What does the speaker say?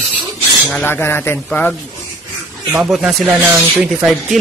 Ang alaga natin pag umabot na sila ng 25 kilo.